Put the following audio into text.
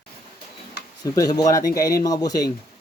Siyempre, subukan natin kainin mga busing.